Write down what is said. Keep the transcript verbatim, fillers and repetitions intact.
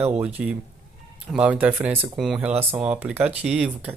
Ou de mal interferência com relação ao aplicativo, que